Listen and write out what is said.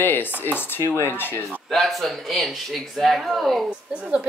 This is 2 inches. That's an inch exactly. No. This is a